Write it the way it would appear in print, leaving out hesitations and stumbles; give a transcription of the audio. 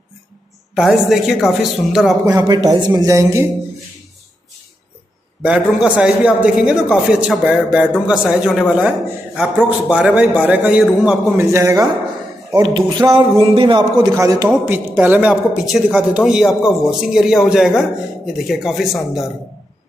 Tiles देखिए काफ़ी सुंदर आपको यहाँ पे टाइल्स मिल जाएंगी। बेडरूम का साइज़ भी आप देखेंगे तो काफ़ी अच्छा बेडरूम का साइज होने वाला है। अप्रोक्स 12 बाई 12 का ये रूम आपको मिल जाएगा। और दूसरा रूम भी मैं आपको दिखा देता हूँ, पहले मैं आपको पीछे दिखा देता हूँ। ये आपका वॉशिंग एरिया हो जाएगा। ये देखिए काफ़ी शानदार।